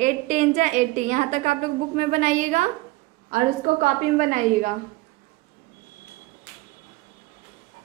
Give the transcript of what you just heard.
8 10 जा 80। यहाँ तक आप लोग बुक में बनाइएगा और उसको कॉपी में बनाइएगा।